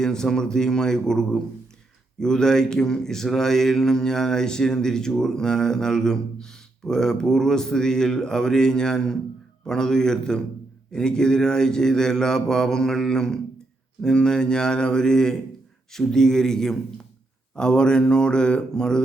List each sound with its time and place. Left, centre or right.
0.0 s speech: centre